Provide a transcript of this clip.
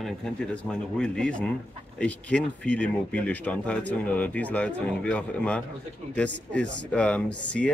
Dann könnt ihr das mal in Ruhe lesen. Ich kenne viele mobile Standheizungen oder Dieselheizungen, wie auch immer. Das ist sehr,